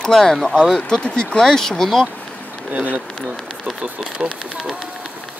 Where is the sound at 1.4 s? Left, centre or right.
Centre.